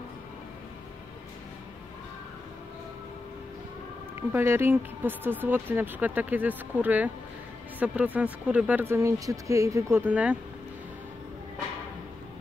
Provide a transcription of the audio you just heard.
Balerinki po 100 zł, na przykład takie ze skóry, 100% skóry, bardzo mięciutkie i wygodne.